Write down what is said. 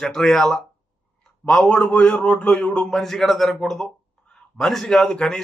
Shutter వేయాలా. మా ఓడు పోయే రోడ్లో ఎవడు మనిషి కూడా తిరగకూడదు. మనిషి కాదు కనీసం.